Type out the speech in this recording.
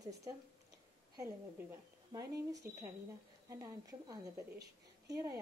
System. Hello everyone, my name is T. Praveena and I am from Andhra Pradesh. Here I